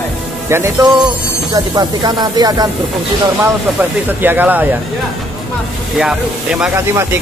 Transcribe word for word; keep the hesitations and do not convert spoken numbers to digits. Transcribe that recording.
Dan itu bisa dipastikan nanti akan berfungsi normal seperti sedia kala ya. Ya, normal. Siap. Terima kasih, Mas Diki.